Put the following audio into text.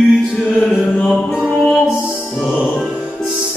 Удивительно просто.